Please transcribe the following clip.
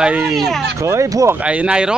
ไอ้เขยพวกไอ้นายร้